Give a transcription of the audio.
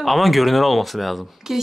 Ama görünür olması lazım.